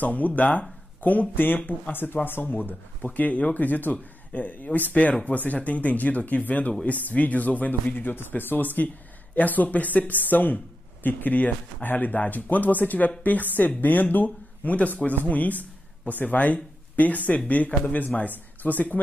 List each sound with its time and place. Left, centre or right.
0.0 s speech: left
1.3 s speech: left